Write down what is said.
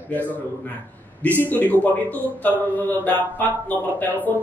Biar seru. Nah, di situ di kupon itu terdapat nomor telepon.